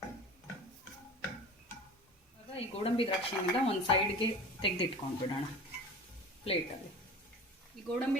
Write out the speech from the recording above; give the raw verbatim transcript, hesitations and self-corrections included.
ಇವಾಗ ಈ ಗೋಡಂಬಿ ದ್ರಾಕ್ಷಿನೆಲ್ಲ ಒಂದು ಸೈಡ್ಗೆ ತೆಗೆದಿಟ್ಕೊಂಡು ಬಿಡೋಣ ಪ್ಲೇಟಲ್ಲಿ. ಈ ಗೋಡಂಬಿ.